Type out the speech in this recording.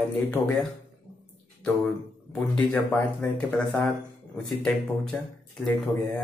Late हो गया। तो बूंदी जब बांट रहे थे प्रसाद उसी टाइम पहुंचा, लेट हो गया।